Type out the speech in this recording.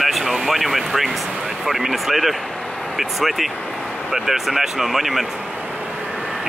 National Monument brings. Right, 40 minutes later, a bit sweaty, but there's a national monument.